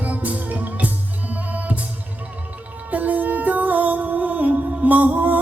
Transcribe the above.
ตะลึงจ้อง มอ